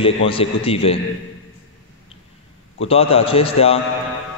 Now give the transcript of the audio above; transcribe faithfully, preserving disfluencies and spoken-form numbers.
Consecutive. Cu toate acestea,